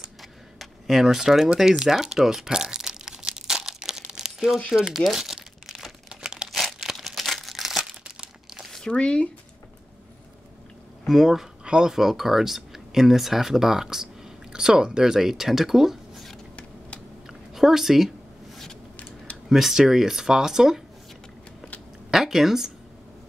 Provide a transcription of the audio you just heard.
And we're starting with a Zapdos pack. Still should get 3 more holofoil cards in this half of the box. So there's a Tentacool, Horsea, Mysterious Fossil, Ekans,